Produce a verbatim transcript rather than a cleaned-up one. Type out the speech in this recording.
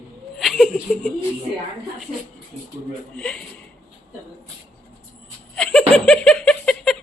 করবে এখন।